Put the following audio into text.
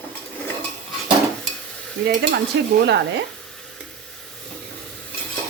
ఇదైతే మంచిగా గోలాలి.